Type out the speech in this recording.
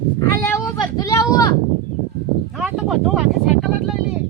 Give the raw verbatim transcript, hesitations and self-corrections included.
આ લેવું, બધું લેવું. હા, તો બધું આખી સાયકલ જ લઈ લે.